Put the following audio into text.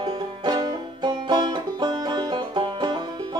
(no speech)